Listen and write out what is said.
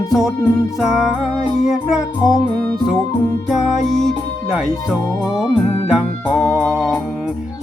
สดใส รักคงสุขใจ๋ ได้สมดังปอง